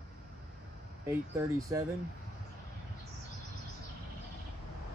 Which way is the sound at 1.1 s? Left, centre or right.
Centre.